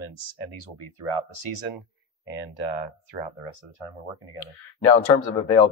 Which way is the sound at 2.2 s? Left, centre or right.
Left.